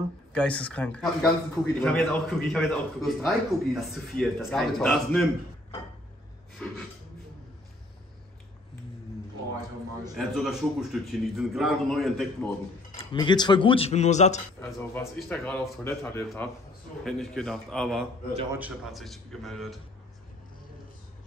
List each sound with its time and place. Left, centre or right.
0.3 s a man's voice: centre
6.6 s a man's voice: centre
10.1 s a man's voice: centre
12.9 s speech: centre
14.6 s a man's voice: centre
18.3 s a man's voice: centre
18.6 s a man's voice: centre